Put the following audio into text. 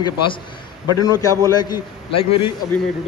के पास, बट इन्होंने क्या बोला है कि लाइक मेरी अभी मैं।